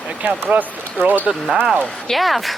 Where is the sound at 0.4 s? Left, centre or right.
Right.